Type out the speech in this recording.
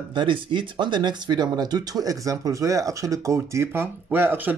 That is it. On the next video, I'm going to do two examples where I actually go deeper, where I actually